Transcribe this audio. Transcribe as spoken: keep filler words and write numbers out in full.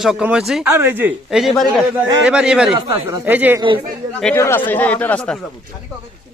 সক্ষম হয়েছি। আর এই যে এই যে বাড়িটা, এবারে এবারে এই যে এই- এটা রাস্তা, এই যে এটা রাস্তা।